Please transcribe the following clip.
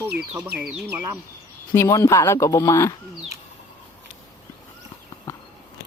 ควิดเขาบ่ให้มีหมอลำ นิมนต์พระแล้วก็บ่มา